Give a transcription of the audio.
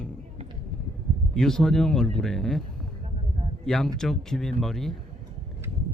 유선형 얼굴에 양쪽 귀밑머리.